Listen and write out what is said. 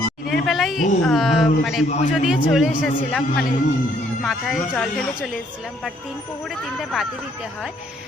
দিনের বেলায় মানে পুজো দিয়ে চলে এসেছিলাম, মানে মাথায় জল ঢেলে চলে এসেছিলাম, বাট তিন প্রহরে তিনটে বাতি দিতে হয়।